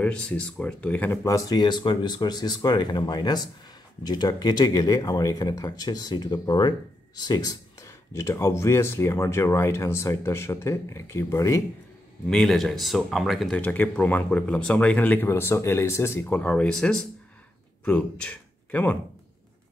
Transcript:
C square. তো এখানে plus three a square b square c square, এখানে minus, যেটা কেটে গেলে আমার এখানে থাকছে c to the power six, যেটা অবভিয়াসলি আমার যে right hand side তার সাথে একেবারেই মিলে যায়। সো আমরা কিন্তু এটাকে প্রমাণ করে ফেললাম। সো আমরা এখানে লিখে ফেললাম, so LHS equal RHS proved. কেমন?